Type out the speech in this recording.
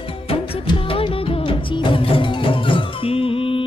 పంచప్రాణ దోచిన.